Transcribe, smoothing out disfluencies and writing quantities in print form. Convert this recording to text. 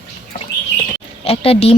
একটা ডিম।